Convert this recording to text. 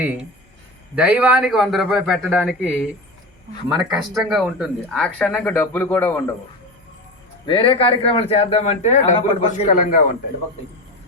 దైవానికి 100 రూపాయలు పెట్టడానికి మన కష్టంగా ఉంటుంది. ఆ క్షణంగా డబ్బులు కూడా ఉండవు. వేరే కార్యక్రమాలు చేద్దామంటే డబ్బులు పుష్కలంగా ఉంటాయి.